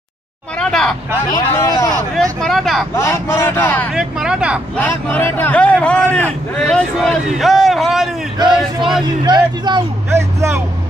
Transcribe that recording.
मराठा, एक मराठा, लाख मराठा, एक मराठा, लाख मराठा. जय भवानी, जय शिवाजी, जय भवानी, जय शिवाजी, जय जिजाऊ, जय जिजाऊ.